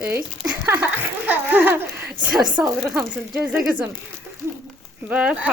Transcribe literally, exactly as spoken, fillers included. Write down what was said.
Ey. Səhv salırıq hamısını. Gözlə qızım. Və.